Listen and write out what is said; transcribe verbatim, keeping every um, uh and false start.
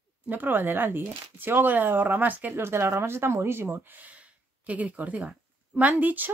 No he probado el del Aldi, ¿eh? Sigo con el de Ahorramás, que los de la Ahorramás están buenísimos. ¿Qué queréis que os diga? Me han dicho